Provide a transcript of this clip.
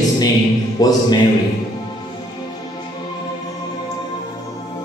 Name was Mary.